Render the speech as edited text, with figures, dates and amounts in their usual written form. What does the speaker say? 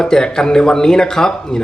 แจกกันในวันนี้นะครับนี่